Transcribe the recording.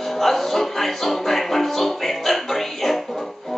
A zunaj, zunaj mrzel veter brije.